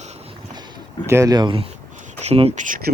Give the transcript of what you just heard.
Gel yavrum. Şunu küçük.